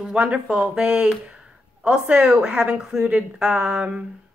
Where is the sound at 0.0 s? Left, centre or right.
Centre.